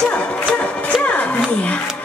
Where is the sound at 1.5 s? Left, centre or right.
Left.